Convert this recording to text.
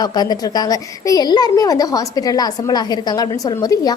உட்காந்துட்டு இருக்காங்க. எல்லாருமே வந்து ஹாஸ்பிட்டலில் அசம்பிள் ஆகியிருக்காங்க அப்படின்னு சொல்லும்போது.